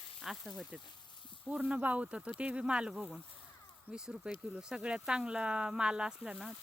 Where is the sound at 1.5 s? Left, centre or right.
Right.